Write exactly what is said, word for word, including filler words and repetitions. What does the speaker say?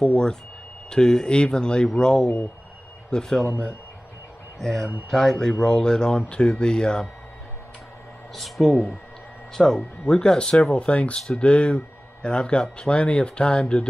Forth to evenly roll the filament and tightly roll it onto the uh, spool. So we've got several things to do, and I've got plenty of time to do.